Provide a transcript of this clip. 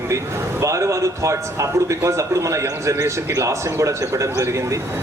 వారు వారు థాట్స్ అప్పుడు, because అప్పుడు మన యంగ్ జనరేషన్కి లాస్ట్ టైం కూడా చెప్పడం జరిగింది.